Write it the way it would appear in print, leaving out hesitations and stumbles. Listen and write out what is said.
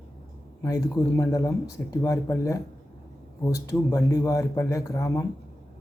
మైదుకూరు మండలం, శెట్టివారిపల్లె పోస్టు, బండివారిపల్లె గ్రామం.